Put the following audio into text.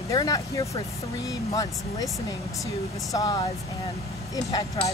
They're not here for 3 months listening to the saws and impact drivers.